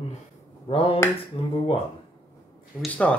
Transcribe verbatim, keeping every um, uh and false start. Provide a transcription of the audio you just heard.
Round number one. We start.